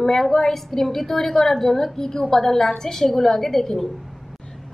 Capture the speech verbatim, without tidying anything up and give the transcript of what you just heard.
Mango আইসক্রিমটি তৈরি করার জন্য কি কি উপাদান লাগছে সেগুলো আগে দেখে নিই।